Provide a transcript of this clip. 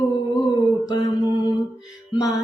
రూపము.